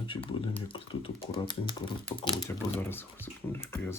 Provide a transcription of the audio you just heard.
Значить, будемо якось тут акуратненько розпаковувати. Або зараз, секундочку, я.